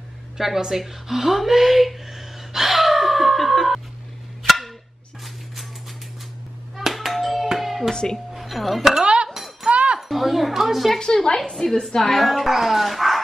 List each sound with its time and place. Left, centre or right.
0.7 s a sound: centre
6.8 s hands: centre
7.5 s music: centre
7.9 s speech: left
8.3 s speech: centre
9.0 s a sound: right
9.3 s clink: centre
9.7 s a sound: right
10.0 s speech: centre
11.1 s a woman's voice: left
12.0 s a woman's voice: centre
12.3 s speech: centre